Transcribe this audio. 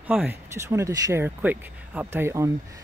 Hi, just wanted to share a quick update on